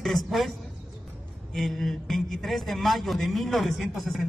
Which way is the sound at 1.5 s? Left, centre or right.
Centre.